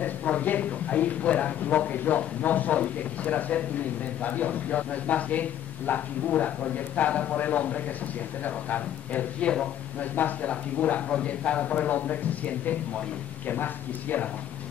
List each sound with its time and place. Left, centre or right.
0.0 s a man's voice: left
13.5 s speech: left